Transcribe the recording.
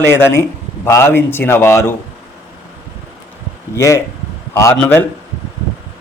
లేదని భావించిన వారు? ఏ. ఆర్న్వెల్.